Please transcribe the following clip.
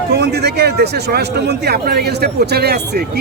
মুখ্যমন্ত্রী থেকে দেশের স্বরাষ্ট্রমন্ত্রী আপনার এগেনস্টে প্রচারে আসছে, কি?